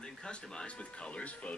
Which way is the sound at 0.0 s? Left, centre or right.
Centre.